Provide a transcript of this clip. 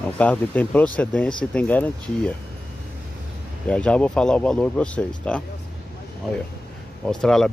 É um carro que tem procedência e tem garantia. Já já vou falar o valor pra vocês, tá? Olha, Austrália.